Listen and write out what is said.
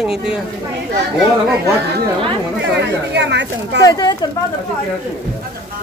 一定。我要买整包。对，这些整包的不好意思。